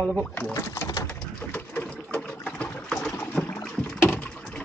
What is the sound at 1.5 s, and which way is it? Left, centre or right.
Bird, left.